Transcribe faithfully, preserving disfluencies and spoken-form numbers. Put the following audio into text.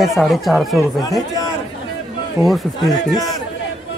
साढ़े चार सौ रुपये से, four fifty rupees.